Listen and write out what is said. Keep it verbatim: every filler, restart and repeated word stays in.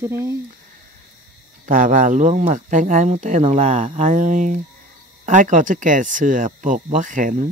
ตาบาล่วงหมักแป้งไอ้มุงเต้น้องลาไอ้เอ้ย ไอ้ก็จะแก่เสือปกบ่แขน。